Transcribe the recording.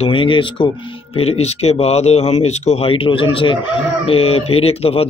धोएंगे इसको। फिर इसके बाद हम इसको हाइड्रोजन से फिर एक दफ़ा।